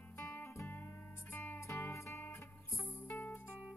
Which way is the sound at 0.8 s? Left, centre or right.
Left.